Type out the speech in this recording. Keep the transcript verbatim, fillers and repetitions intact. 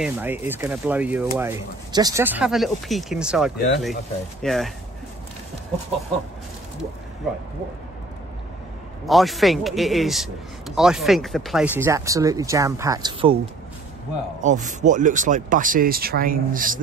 Mate, is going to blow you away. Just, just have a little peek inside quickly. Yeah. Okay. Yeah. What, right. What? I think it is. I think the place is absolutely jam-packed full Well, of what looks like buses, trains.